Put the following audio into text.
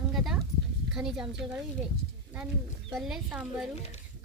ಸಂಘದ ಖನಿಜಾಂಶಗಳು ಇವೆ. ನಾನು ಪಲ್ಯ, ಸಾಂಬಾರು.